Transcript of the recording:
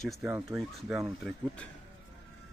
Este altoit de anul trecut.